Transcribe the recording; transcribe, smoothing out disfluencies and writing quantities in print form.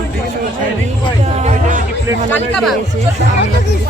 অনেকটা ভালো লেগেছে। আমি।